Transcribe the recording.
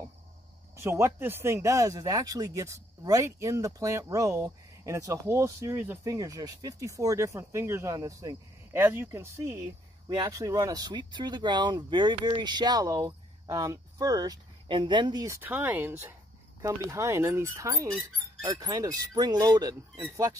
So what this thing does is actually gets right in the plant row, and it's a whole series of fingers. There's 54 different fingers on this thing. As you can see, we actually run a sweep through the ground, very, very shallow first, and then these tines come behind, and these tines are kind of spring-loaded and flexible.